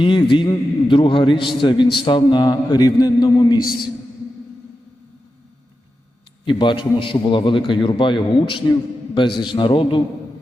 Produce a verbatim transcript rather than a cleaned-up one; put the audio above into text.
І він, друга річ, це він став на рівнинному місці. І бачимо, що була велика юрба його учнів, безліч народу.